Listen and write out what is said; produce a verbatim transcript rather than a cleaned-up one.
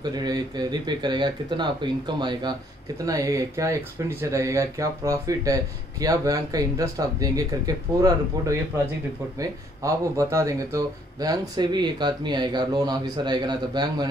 Repay करेगा, कितना आपको इनकम आएगा, कितना ये, क्या एक्सपेंडिचर आएगा, क्या प्रॉफिट है, क्या बैंक का इंटरेस्ट आप देंगे करके पूरा रिपोर्ट ये प्रोजेक्ट रिपोर्ट में आप वो बता देंगे। तो बैंक से भी एक आदमी आएगा, लोन ऑफिसर आएगा ना, तो बैंक।